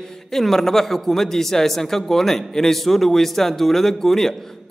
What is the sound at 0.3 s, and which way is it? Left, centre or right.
A man's voice, centre.